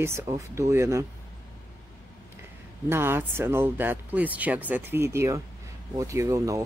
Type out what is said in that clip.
Of doing knots and all that. Please check that video, what you will know.